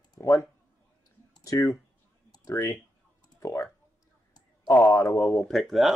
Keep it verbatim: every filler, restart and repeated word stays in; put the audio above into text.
One, two, three, four. Ottawa will pick that.